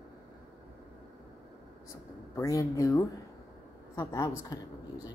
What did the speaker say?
Something brand new. I thought that was kind of amusing.